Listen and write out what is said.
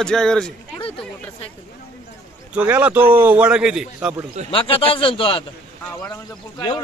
काय करायची? तो गेला तो वडांग येते सापडून. मकात असेल तो आता.